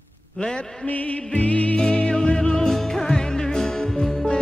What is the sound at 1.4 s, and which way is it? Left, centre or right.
Music, left.